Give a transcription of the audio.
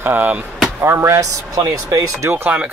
Armrests, plenty of space, dual climate